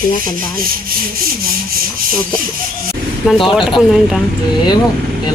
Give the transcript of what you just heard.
బాగా ఓకే. మన తోటకు ఉందేంట్రా? ఏమో.